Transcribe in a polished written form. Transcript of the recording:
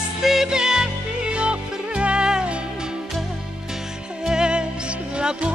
Mi ofrenda es la.